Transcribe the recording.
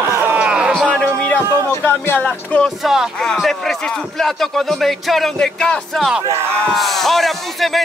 Hermano, mira cómo cambian las cosas. Desprecié su plato cuando me echaron de casa. Ahora puse.